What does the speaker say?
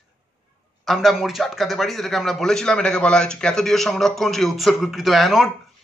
আমরা মরিচ আটকাতে পারি, যেটাকে আমরা বলেছিলাম, এটাকে বলা হচ্ছে ক্যাথোডীয় সংরক্ষণ, সেই উৎসর্গীকৃত অ্যানোড।